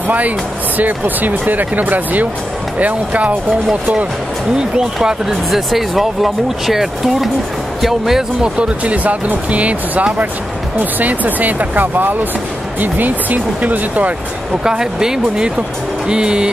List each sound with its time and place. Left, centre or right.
0.7 s speech: right
5.0 s speech: centre
5.5 s speech: centre
8.5 s speech: right
14.6 s speech: centre